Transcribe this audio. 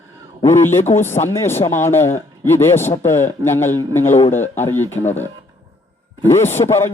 ഒരു ലഘു സന്ദേശമാണ് ഈ ദേശത്ത് ഞങ്ങൾ നിങ്ങളോട് അറിയിക്കുന്നത്. യേശു പറഞ്ഞു.